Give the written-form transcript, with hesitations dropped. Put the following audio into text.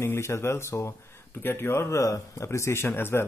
English as well, so to get your appreciation as well.